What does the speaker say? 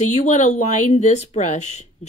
So you want to line this brush